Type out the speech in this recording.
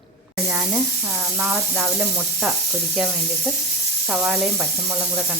ഞാൻ നാളെ രാവിലെ മുട്ട പൊരിക്കാൻ വേണ്ടിയിട്ട് സവാളയും പച്ചമുളകും കൂടെ.